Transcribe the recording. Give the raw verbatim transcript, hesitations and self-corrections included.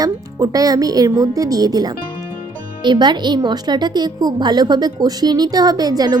ওটাই আমি এর মধ্যে দিয়ে দিলাম। এবার এই মশলাটাকে খুব ভালোভাবে কষিয়ে নিতে হবে যেন।